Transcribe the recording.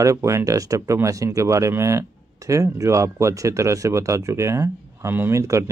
Point streptomycin के बारे में थे जो आपको अच्छे तरह से बता चुके हैं। हम उम्मीद करते